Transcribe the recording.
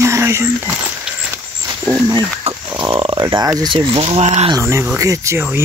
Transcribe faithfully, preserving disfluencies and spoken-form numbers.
यहाँ रहेछ नि त। ओ my God, आज चाहिँ बवाल हुने भयो के च्याउ।